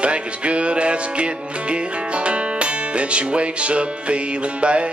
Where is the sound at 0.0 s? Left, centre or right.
Right.